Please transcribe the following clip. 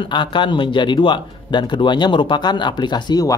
akan menjadi dua, dan keduanya merupakan aplikasi.